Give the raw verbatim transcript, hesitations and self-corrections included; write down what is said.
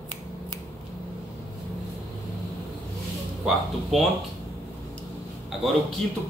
Quarto ponto. Agora o quinto.